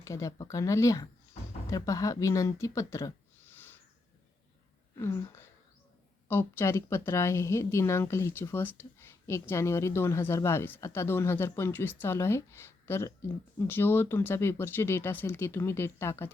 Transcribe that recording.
मुख्याध्यापकांना लिहा. तर पहा, विनंती पत्र, औपचारिक पत्र आहे हे. दिनांक लिहायची फर्स्ट, 1 जानेवारी 2022. आता 2025 चालू आहे, तर जो तुमचा पेपरची डेट असेल ते तुम्ही डेट टाका.